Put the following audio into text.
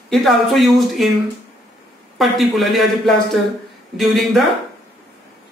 It also used in particularly as a plaster during the